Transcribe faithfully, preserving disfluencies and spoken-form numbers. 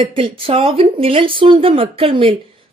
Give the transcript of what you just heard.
சாவின் நிழல் சூழ்ந்த மக்கள் மேல்.